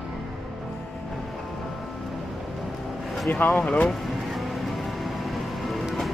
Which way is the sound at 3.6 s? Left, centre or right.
Left.